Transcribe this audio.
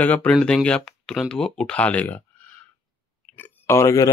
Print देंगे आप तुरंत वो उठा लेगा। और अगर